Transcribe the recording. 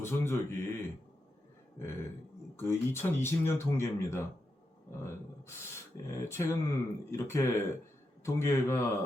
조선족이 그 2020년 통계입니다. 최근 이렇게 통계가